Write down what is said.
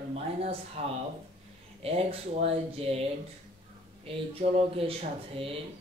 Minus half x y z এই চলকের সাথে।